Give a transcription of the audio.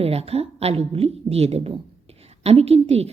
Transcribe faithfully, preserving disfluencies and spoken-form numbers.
রাখা আলুগুলি দিয়ে দেব। আমি কিন্তু।